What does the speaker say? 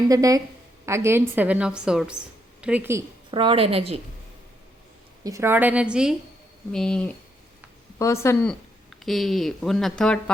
The deck again, Seven of Swords, tricky fraud energy. ఈ fraud energy మీ పర్సన్కి ఉన్న third.